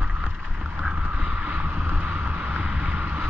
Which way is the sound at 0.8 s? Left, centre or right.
Centre.